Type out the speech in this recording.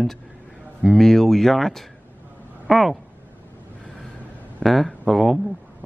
Miljard. Oh. Waarom?